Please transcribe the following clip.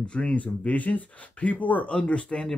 Dreams and visions. People are understanding.